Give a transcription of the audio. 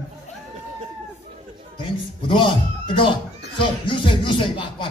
Thanks. Budwa, go. So you say, what?